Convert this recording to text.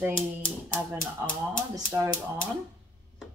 The oven on, the stove on.